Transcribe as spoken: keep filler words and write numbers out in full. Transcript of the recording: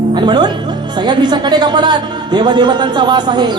आणि म्हणून सह्याद्रीच्या कडे कपाटात देवदेवतांचा वास आहे.